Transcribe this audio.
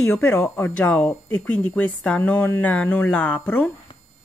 Io però già ho e quindi questa non la apro.